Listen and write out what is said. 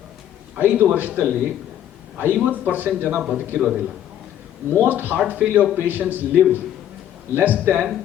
5 ವರ್ಷದಲ್ಲಿ 50% ಜನ ಬದುಕಿರೋದಿಲ್ಲ. Most heart failure patients live less than.